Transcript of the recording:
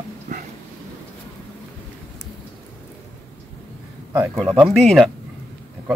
Ah, ecco la bambina. Ecco.